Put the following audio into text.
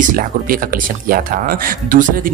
लाख रुपए का कलेक्शन किया था। दूसरे दिन।